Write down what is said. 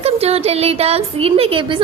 Welcome to Telly Talks. இன்னைக்கு.